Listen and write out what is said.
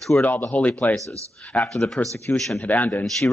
Toured all the holy places after the persecution had ended. And she